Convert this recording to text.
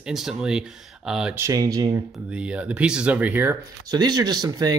Instantly changing the pieces over here. So these are just some things.